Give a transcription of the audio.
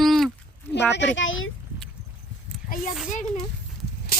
बापरे. गाईज, एक देख ना.